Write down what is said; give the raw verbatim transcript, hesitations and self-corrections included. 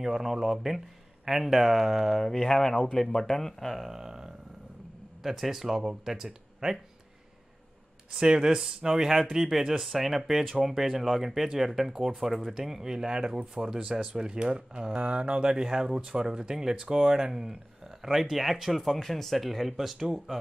You are now logged in, and uh, we have an outlet button uh, that says log out. That's it, right? Save this. Now we have three pages: sign up page, home page, and login page. We have written code for everything. We'll add a route for this as well here. Uh, now that we have routes for everything, let's go ahead and write the actual functions that will help us to uh,